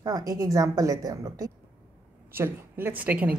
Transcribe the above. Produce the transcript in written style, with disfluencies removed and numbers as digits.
हाँ, एक एग्जांपल लेते हैं हम लोग, ठीक। चलिए let's take an.